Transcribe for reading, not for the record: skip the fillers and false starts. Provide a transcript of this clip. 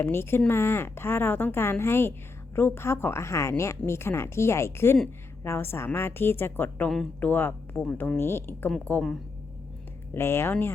นี้ขึ้นมา ถ้าเราต้องการให้รูปภาพของอาหารเนี่ยมีขนาดที่ใหญ่ขึ้น เราสามารถที่จะกดตรงตัวปุ่มตรงนี้กลมๆ แล้วเนี่ย